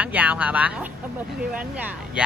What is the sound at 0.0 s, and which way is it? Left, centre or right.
Speech, centre.